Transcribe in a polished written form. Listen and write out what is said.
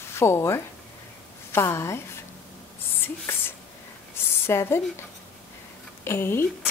4, 5, 6, 7, 8.